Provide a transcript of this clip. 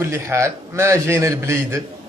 كل حال ما جينا البليده.